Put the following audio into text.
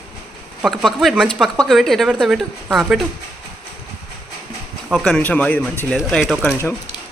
పక్క పక్క పెట్టు, మంచి పక్క పక్క పెట్టు. ఎట పెడతా పెట్టు. పెట్టు. ఒక్క నిమిషం, ఇది మంచి లేదు. రైట్, ఒక్క నిమిషం.